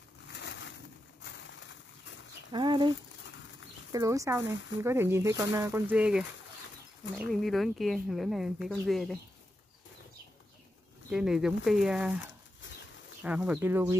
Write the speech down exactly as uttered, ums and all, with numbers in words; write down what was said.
À đây, cái lối sau này mình có thể nhìn thấy con con dê kìa. Hồi nãy mình đi lối kia, lối này thấy con dê đây. Cây này giống cây à, à không phải cây lô.